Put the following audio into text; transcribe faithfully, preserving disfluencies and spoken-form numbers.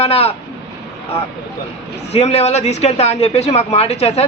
CM లెవెల్లో తీసుకెళ్తా అని చెప్పేసి మాకు మాట ఇచ్చారు సార్.